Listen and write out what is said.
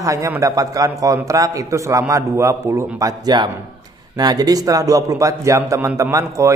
Hanya mendapatkan kontrak itu selama 24 jam. Nah, jadi setelah 24 jam teman-teman,